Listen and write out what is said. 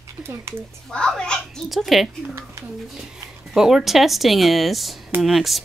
I can't do it. It's okay. What we're testing is, I'm going to